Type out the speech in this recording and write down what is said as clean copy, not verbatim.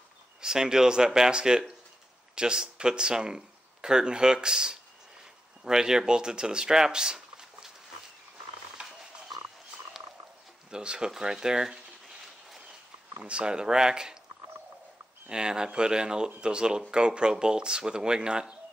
Same deal as that basket, just put some curtain hooks right here bolted to the straps. Those hook right there on the side of the rack. And I put in those little GoPro bolts with a wing nut.